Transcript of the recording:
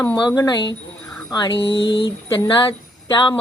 मग नाही आणि त्यांना त्या.